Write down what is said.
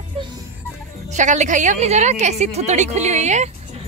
शक्ल दिखाइए अपनी जरा, कैसी थुथड़ी खुली हुई है।